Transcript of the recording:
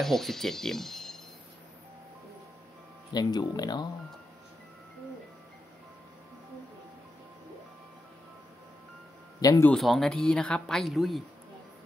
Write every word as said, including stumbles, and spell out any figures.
หกสิบเจ็ด M ยังอยู่ไหมเนาะ ยังอยู่สองนาทีนะครับ ไปลุย